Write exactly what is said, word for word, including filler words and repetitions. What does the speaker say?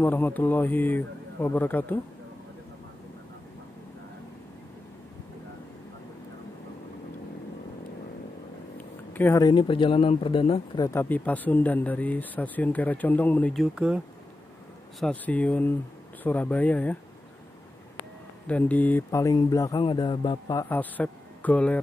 Warahmatullahi wabarakatuh. Oke, hari ini perjalanan perdana kereta api Pasundan dari stasiun Kiaracondong menuju ke stasiun Surabaya ya. Dan di paling belakang ada Bapak Asep Goler.